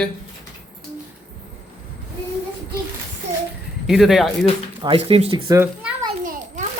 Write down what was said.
ഇത് ice cream sticks. ഞാൻ പറഞ്ഞേ, ഞാൻ.